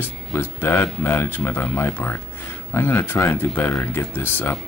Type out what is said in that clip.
Was bad management on my part. I'm going to try and do better and get this up.